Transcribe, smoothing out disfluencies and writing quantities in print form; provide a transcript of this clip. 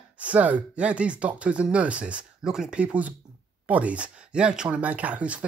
So, yeah, these doctors and nurses looking at people's bodies, yeah, trying to make out who's fit.